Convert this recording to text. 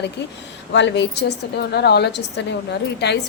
వాళ్ళు వెయిట్ చేస్తూనే ఉన్నారు, ఆలోచిస్తూనే ఉన్నారు. ఈ టైం.